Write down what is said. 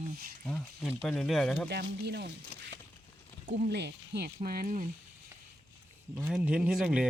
เดินไปเรื่อยๆแล้วครับ ดำพี่น้อง กลุ่มแหลกแหกมันเหมือน บ่เห็นเห็นเห็ดแหล